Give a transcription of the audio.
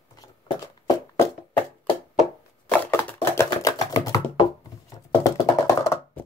(no speech)